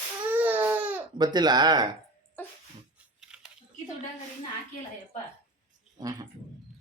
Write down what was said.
ಗೊತ್ತಿಲ್ಲ. ಅಕ್ಕಿ ದುಡ್ಡಾಗರೆ ಇನ್ನು ಹಾಕಿಲ್ಲ ಯಪ್ಪ. ಹ್ಞೂ.